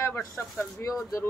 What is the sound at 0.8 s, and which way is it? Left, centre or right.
Speech, left.